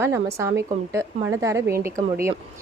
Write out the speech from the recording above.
நம்ம சாமி கும்பிட்டு மனதார வேண்டிக்க முடியும்.